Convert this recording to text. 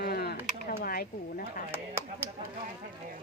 ถวายปู่นะคะ